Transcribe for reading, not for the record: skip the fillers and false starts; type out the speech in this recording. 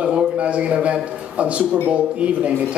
Of organizing an event on Super Bowl evening.